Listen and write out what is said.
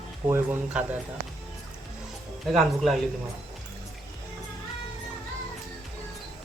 पोहे बनवून खाता आता. लय घाण भूक लागली तुम्हाला.